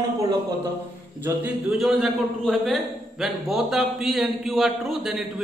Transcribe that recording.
ପଢିଲ କୁହ ତ? ଯଦି ଦୁଇ ଜଣ ଯାକ ଟ୍ରୁ ହେବେ, when both the P and Q are true, then it will.